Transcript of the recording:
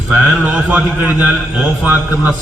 Fan ഓഫാക്കി കഴിഞ്ഞാൽ ഓഫാക്കുന്ന.